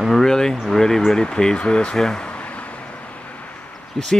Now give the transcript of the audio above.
I'm really, really, really pleased with this here. You see,